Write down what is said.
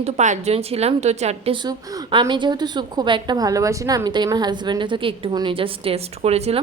কিন্তু পাঁচজন ছিলাম, তো চারটে স্যুপ। আমি যেহেতু স্যুপ খুব একটা ভালোবাসি না, আমি তাই আমার হাজব্যান্ডের থেকে একটুখানি জাস্ট টেস্ট করেছিলাম।